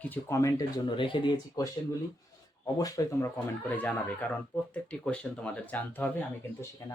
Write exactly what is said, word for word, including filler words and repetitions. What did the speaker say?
কিছু কমেন্টের জন্য রেখে দিয়েছি কোশ্চেনগুলি, অবশ্যই তোমরা কমেন্ট করে জানাবে, কারণ প্রত্যেকটি কোশ্চেন তোমাদের জানতে হবে। আমি কিন্তু সেখানে।